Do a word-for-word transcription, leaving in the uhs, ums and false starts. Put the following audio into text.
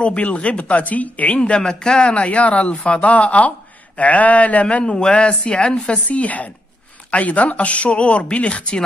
بالغبطة عندما كان يرى الفضاء عالما واسعا فسيحا. أيضا الشعور بالاختناق.